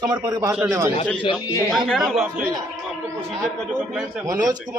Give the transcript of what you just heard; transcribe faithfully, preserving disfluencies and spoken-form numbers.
कमर पर बाहर करने वाले। मैं कह रहा हूँ आप जाइए, आपको प्रोसीजर का जो कंप्लायंस है। मनोज कुमार।